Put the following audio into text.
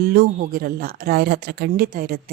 ಎಲ್ಲೂ ಹೋಗಿರಲ್ಲ, ರಾಯರ ಹತ್ರ ಖಂಡಿತ ಇರುತ್ತೆ.